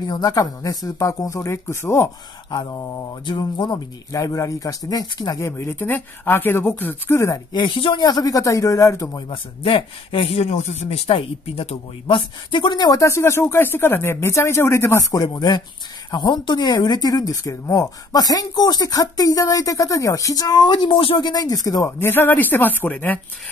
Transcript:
の中のね、スーパーコンソール X を、自分好みにライブラリー化してね、好きなゲーム入れてね、アーケードボックス作るなり、非常に遊び方いろいろあると思いますんで、非常にお勧めしたい一品だと思います。で、これね、私が紹介してからね、めちゃめちゃ売れてます、これもね。本当にね、売れてるんですけれども、まあ、先行して買っていただいた方には非常に申し訳ないんですけど、値下がりしてます、これね。